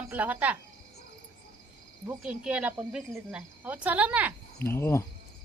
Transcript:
संपला होता, बुकिंग केला पण भेटलीच नाही. हो, चला ना. हो.